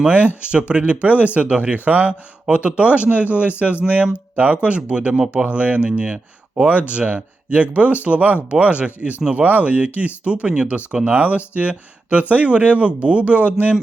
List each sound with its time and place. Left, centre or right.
0.7 s speech: right
5.5 s speech: right